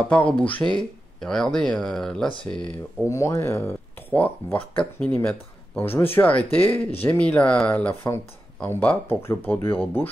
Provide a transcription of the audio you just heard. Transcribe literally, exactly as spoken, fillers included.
Pas rebouché. Et regardez, euh, là c'est au moins euh, trois voire quatre millimètres. Donc je me suis arrêté, j'ai mis la, la fente en bas pour que le produit rebouche.